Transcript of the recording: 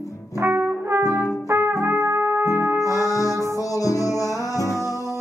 I'm fooling around.